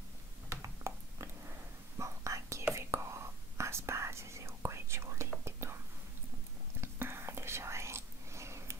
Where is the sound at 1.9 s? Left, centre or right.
Right.